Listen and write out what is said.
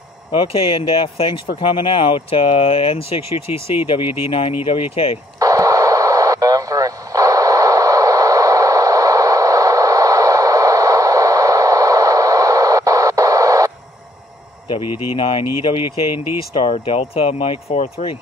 Okay, NDEF, thanks for coming out. N6UTC, WD9EWK. M3. WD9EWK and D-Star, Delta Mike 43.